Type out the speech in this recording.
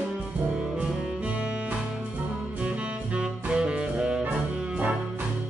(no speech)